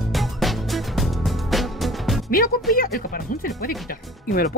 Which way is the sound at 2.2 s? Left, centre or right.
Left.